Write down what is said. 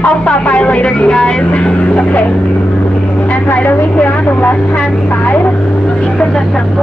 I'll stop by later, you guys. Okay. And right over here on the left-hand side, deep in the jungle.